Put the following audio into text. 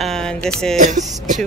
And this is 2.